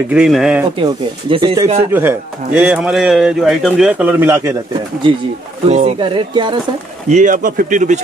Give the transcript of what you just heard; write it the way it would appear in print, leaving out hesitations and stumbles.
Green है। Okay okay, जैसे इस टाइप से जो है। हाँ, ये हमारे जो आइटम जो है कलर मिला के रहते हैं। जी जी। तो इसी का रेट क्या आ रहा है सर? ये आपका 50 रुपीज।